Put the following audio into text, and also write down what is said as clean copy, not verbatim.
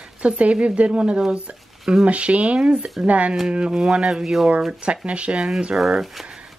So say if you did one of those machines, then one of your technicians or